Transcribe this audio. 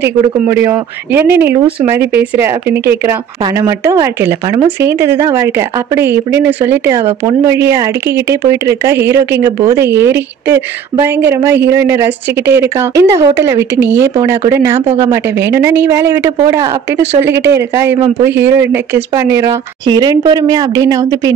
கொடுக்க முடியும், என்ன நீ லூசு மாதிரி பேசுற அப்படின்னு கேக்குறான். பணம் மட்டும் வாழ்க்கை இல்லை, பணமும் சேர்ந்ததுதான் வாழ்க்கை அப்படி இப்படின்னு சொல்லிட்டு அவ பொன்மொழியை அடுக்கிக்கிட்டே போயிட்டு இருக்கா. ஹீரோக்கு இங்க போதை ஏறிக்கிட்டு பயங்கரமா ஹீரோயினை ரசிச்சுக்கிட்டே இருக்கான். இந்த ஹோட்டலை விட்டு நீயே போனா கூட நான் போக மாட்டேன், வேணும்னா நீ வேலையை விட்டு போடா அப்படின்னு சொல்லிக்கிட்டே இருக்கா. இவன் போய் ஹீரோயினை கிஸ் பண்ணிடுறான். ஹீரோயின் பொறுமையா அப்படின்னு வந்து.